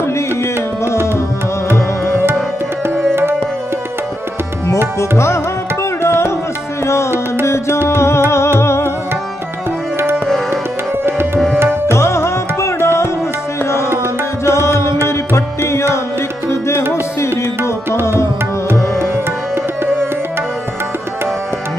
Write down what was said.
लिए बार। मोको कहाँ पड़ा वसियाल जा, कहाँ पड़ा वसियाल जाल, मेरी पट्टियां लिख दे हो श्री गोपाल।